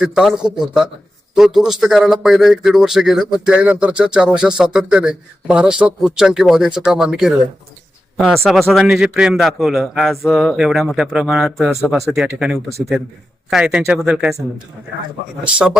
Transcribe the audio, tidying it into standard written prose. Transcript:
ताण खूप होता. तो दुरुस्त करायला पहिले 1-1.5 वर्ष गेलं, पण त्यानंतरच्या 4 वर्षात सातत्याने महाराष्ट्रात उच्चांकी भाव द्यायचं काम आम्ही केलेलं आहे. सभासदांनी जे प्रेम दाखवलं आज, एवढ्या मोठ्या प्रमाणात सभासद या ठिकाणी उपस्थित आहेत, काय त्यांच्याबद्दल काय सांगाल? सभा.